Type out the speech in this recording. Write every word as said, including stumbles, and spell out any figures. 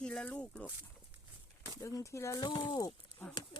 ทีละลูกลูก ดึงทีละลูก